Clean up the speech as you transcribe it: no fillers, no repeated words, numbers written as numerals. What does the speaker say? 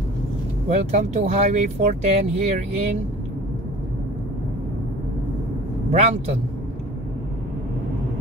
Welcome to Highway 410 here in Brampton.